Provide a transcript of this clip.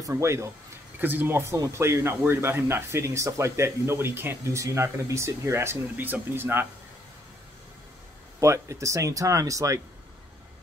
Different way, though, because he's a more fluent player. You're not worried about him not fitting and stuff like that. You know what he can't do, so you're not going to be sitting here asking him to be something he's not. But at the same time, it's like,